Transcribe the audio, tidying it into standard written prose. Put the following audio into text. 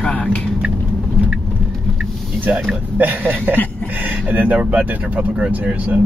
Track. Exactly. And then now we're about to enter public roads here, so.